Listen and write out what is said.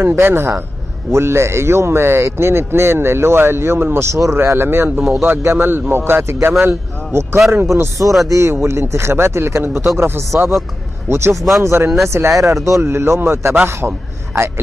بينها واليوم 2/2 اللي هو اليوم المشهور اعلاميا بموضوع الجمل، موقعة الجمل، وتقارن بين الصورة دي والانتخابات اللي كانت بتجرى في السابق، وتشوف منظر الناس العرر دول اللي هم تبعهم.